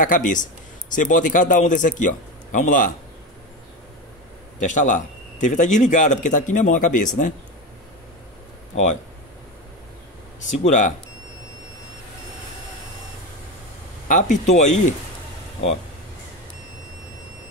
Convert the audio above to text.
A cabeça. Você bota em cada um desse aqui, ó. Vamos lá. Testa lá. A TV tá desligada, porque tá aqui minha mão a cabeça, né? Olha. Segurar. Apitou aí, ó.